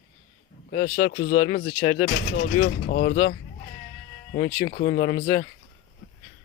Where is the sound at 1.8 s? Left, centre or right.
Centre.